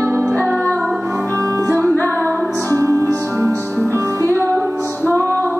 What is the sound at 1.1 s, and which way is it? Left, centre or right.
Music, right.